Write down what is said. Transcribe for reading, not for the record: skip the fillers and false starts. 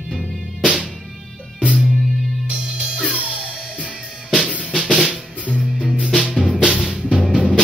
(no speech)